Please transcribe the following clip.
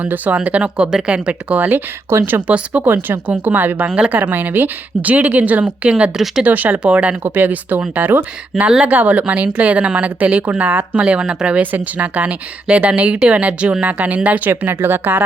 ముందు. సో అందుకని ఒక కొబ్బరికాయని పెట్టుకోవాలి. కొంచెం పసుపు, కొంచెం కుంకుమ, అవి మంగళకరమైనవి. జీడి గింజలు ముఖ్యంగా దృష్టి దోషాలు పోవడానికి ఉపయోగిస్తూ ఉంటారు. నల్లగవలు మన ఇంట్లో ఏదైనా మనకు తెలియకుండా ఆత్మలు ఏమన్నా ప్రవేశించినా కానీ, లేదా నెగిటివ్ ఎనర్జీ ఉన్నా కానీ, ఇందాక చెప్పినట్లుగా.